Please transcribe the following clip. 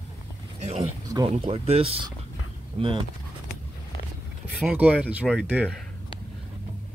You know, it's gonna look like this, and then the fog light is right there.